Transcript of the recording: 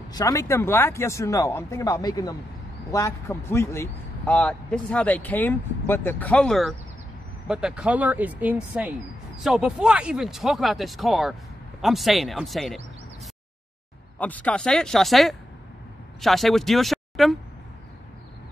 Should I make them black? Yes or no? I'm thinking about making them black completely. This is how they came, but the color is insane. So before I even talk about this car, I'm saying it. Can I say it? Should I say it? Should I say which dealership them?